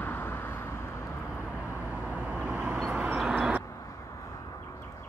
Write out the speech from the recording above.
(no speech)